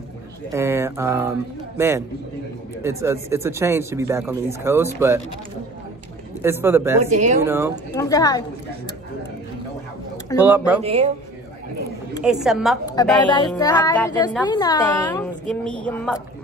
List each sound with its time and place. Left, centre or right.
0.5 s speech: centre
6.4 s speech: centre
7.0 s speech: right
7.4 s speech: centre
7.9 s a woman's voice: centre
10.4 s a woman's voice: centre
10.8 s speech: right
12.2 s a woman's voice: centre
13.0 s a woman's voice: centre